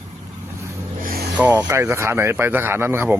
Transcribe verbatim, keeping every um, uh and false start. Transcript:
ก็ใกล้สาขาไหนไปสาขานั้นครับผม